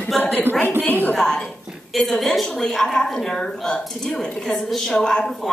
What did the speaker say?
But the great thing about it is eventually I got the nerve up to do it because of the show I performed.